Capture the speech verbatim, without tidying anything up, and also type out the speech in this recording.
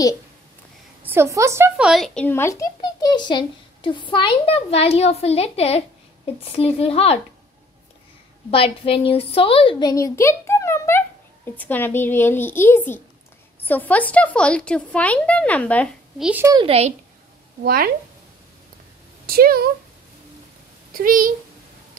Okay. So first of all, in multiplication, to find the value of a letter, it's little hard. But when you solve, when you get the number, it's gonna be really easy. So first of all, to find the number, we shall write one, two, three,